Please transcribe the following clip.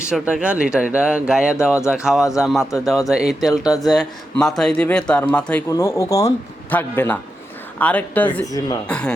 টাকা লিটার। এটা গায়ে দেওয়া যায়, খাওয়া যায়, মাথায় দেওয়া যায়। এই তেলটা যে মাথায় দিবে তার মাথায় কোনো উকন থাকবে না। আরেকটা একজিমা। হ্যাঁ।